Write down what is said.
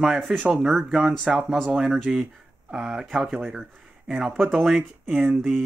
My official Nerd Gone South muzzle energy calculator. And I'll put the link in the